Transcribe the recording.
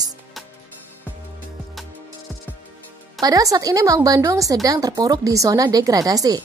Padahal saat ini Maung Bandung sedang terpuruk di zona degradasi.